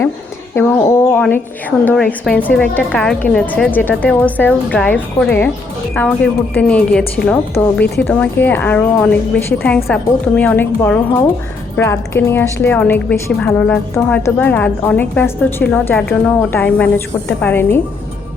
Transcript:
এবং ও অনেক সুন্দর এক্সপেন্সিভ একটা কার কিনেছে, যেটাতে ও সেলফ ড্রাইভ করে আমাকে ঘুরতে নিয়ে গিয়েছিল। তো বিথি, তোমাকে আরও অনেক বেশি thanks আপু, তুমি অনেক বড় হও। রাতকে নিয়ে আসলে অনেক বেশি ভালো লাগতো, হয়তো বা রাত অনেক ব্যস্ত ছিল, যার জন্য ও টাইম ম্যানেজ করতে পারেনি।